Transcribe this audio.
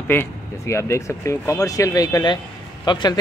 पे जैसे कि आप देख सकते हो कमर्शियल व्हीकल है। तो अब चलते।